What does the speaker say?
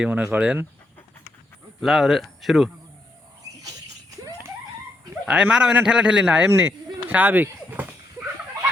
মনে করেন। লাও রে, শুরু। আই মারা না, ঠেলা ঠেলি না, এমনি স্বাভাবিক।